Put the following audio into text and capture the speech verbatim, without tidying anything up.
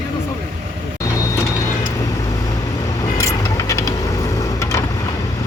(no speech)